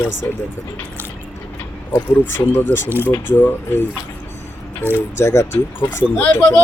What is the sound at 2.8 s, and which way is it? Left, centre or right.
Speech, right.